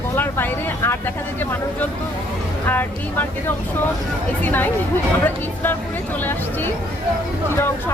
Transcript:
বলার বাইরে। আর দেখা যায় যে মানুষজন তো, আর এই মার্কেটে অবশ্য এসি নাই। আমরা ইসলামপুরে চলে আসছি। চিটাগং।